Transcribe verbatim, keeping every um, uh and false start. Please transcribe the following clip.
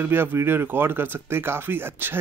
भी आप video record कर सकते हैं। काफ़ी अच्छा।